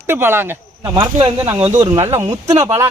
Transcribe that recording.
பலாங்க. இந்த மரத்துல இருந்து நாங்க வந்து ஒரு நல்ல முத்துன பலா.